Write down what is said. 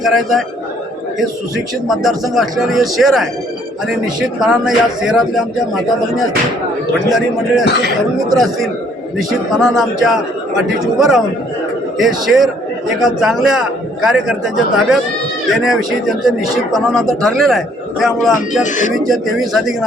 करायचं आहे. हे सुशिक्षित मतदारसंघ असलेलं हे शहर आहे आणि निश्चितपणानं या शहरातल्या आमच्या माता भगिनी असतील, भंडारी मंडळी असतील, तरुण मित्र असतील, निश्चितपणानं आमच्या पाठीशी उभं राहून हे शहर एका चांगल्या कार्यकर्त्यांच्या ताब्यात देण्याविषयी त्यांचं निश्चितपणानं आता ठरलेलं आहे. त्यामुळं आमच्या 23च्या 23 अधिक.